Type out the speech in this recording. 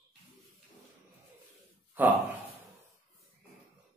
हाँ।